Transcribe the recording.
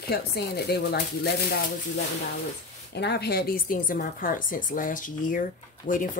Kept saying that they were like $11, $11. And I've had these things in my cart since last year, waiting for